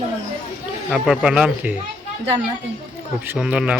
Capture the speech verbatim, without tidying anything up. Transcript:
আপনার আপনার নাম কি? জান্নাতি। খুব সুন্দর নাম।